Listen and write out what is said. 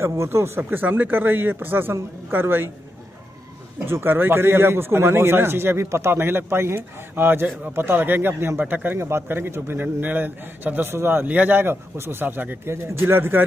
अब वो तो सबके सामने कर रही है प्रशासन कार्रवाई, जो कार्रवाई करेगी आप उसको मानेंगे ना। सारी चीजें अभी पता नहीं लग पाई हैं, पता लगेंगे, अपनी हम बैठक करेंगे, बात करेंगे, जो भी निर्णय सदस्यों द्वारा लिया जाएगा उस हिसाब से आगे किया जाएगा। जिलाधिकारी।